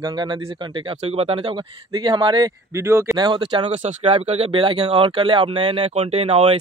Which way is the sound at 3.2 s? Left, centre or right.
Right.